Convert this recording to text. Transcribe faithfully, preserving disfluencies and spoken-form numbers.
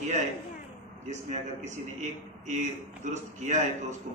किया है, जिसमें अगर किसी ने एक ए दुरुस्त किया है तो उसको।